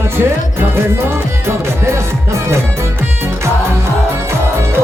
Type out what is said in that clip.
Macie? Na pewno? Dobra, teraz ta strona.